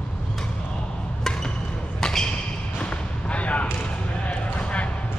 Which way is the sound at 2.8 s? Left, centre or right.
Left.